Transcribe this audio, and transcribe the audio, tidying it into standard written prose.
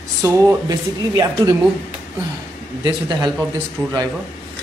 So basically we have to remove this with the help of this screwdriver.